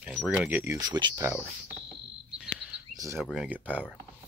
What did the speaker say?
And we're going to get you switched power. This is how we're going to get power.